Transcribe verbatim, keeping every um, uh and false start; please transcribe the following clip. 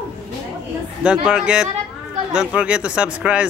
Don't forget, don't forget to subscribe.